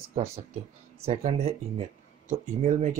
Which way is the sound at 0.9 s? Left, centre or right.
Right.